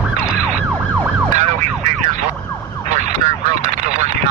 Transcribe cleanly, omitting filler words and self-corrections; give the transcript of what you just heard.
Now that we Grove, I'm still working.